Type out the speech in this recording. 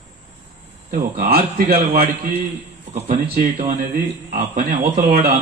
అంటే ఒక ఆర్తి గల వాడికి ఒక పని చేయటం అనేది ఆ పని అవతల వాడు.